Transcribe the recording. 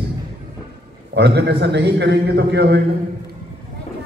और अगर ऐसा नहीं करेंगे तो क्या होएगा?